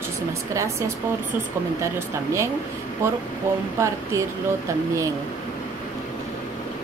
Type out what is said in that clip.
Muchísimas gracias por sus comentarios también, por compartirlo también.